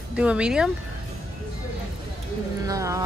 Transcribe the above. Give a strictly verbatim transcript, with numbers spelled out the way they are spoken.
Do a medium? No.